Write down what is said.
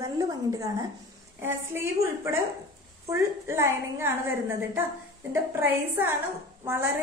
നല്ല ഭംഗിയുണ്ട് കാണാൻ. സ്ലീവ് ഉൾപ്പെടെ ഫുൾ ലൈനിങ് ആണ് വരുന്നത് കേട്ടോ. ഇതിന്റെ പ്രൈസ് ആണ് വളരെ